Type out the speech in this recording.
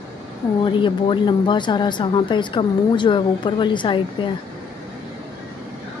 और ये बहुत लंबा सारा सांप है, इसका मुंह जो है वो ऊपर वाली साइड पे है।